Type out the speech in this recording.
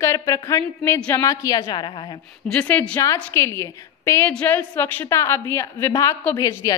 कर प्रखंड में जमा किया जा रहा है, जिसे जांच के लिए पेयजल स्वच्छता विभाग को भेज दिया।